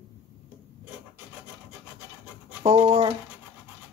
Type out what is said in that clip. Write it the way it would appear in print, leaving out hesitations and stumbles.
4.